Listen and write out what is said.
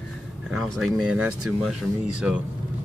And I was like, man, that's too much for me. So